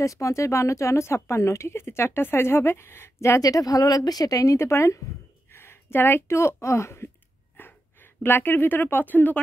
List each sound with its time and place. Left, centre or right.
0.0 s speech: left
3.4 s speech: left
4.6 s speech: left
7.5 s speech: left